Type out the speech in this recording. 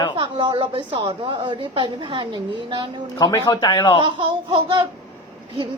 ฟังเราไปสอนว่าเออนี่ไปนิพพานอย่างนี้นะนู่นนี่ เขาไม่เข้าใจหรอก แล้วเขาก็ หิน